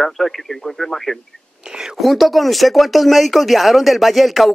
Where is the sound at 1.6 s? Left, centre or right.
Centre.